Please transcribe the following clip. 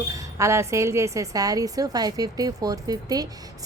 అలా సేల్ చేసే శారీస్ 550, 450.